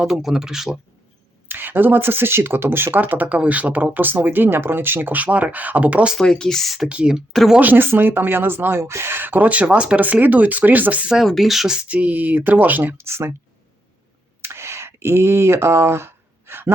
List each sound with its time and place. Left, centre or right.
0.0 s speech: centre
1.5 s speech: right
6.1 s speech: centre
6.8 s speech: centre
7.6 s speech: right
11.2 s speech: centre
11.9 s speech: right
13.1 s speech: right
14.4 s a sound: right